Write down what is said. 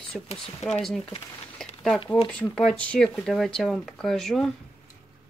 Все после праздников. Так, в общем, по чеку давайте я вам покажу.